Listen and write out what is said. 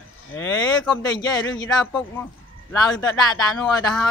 អេកុំតែនិយាយរឿងជីដើពុកឡើងទៅដាក់តានោះឲ្យទៅហើយ។